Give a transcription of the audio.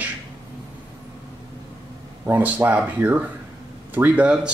We're on a slab here. 3 beds.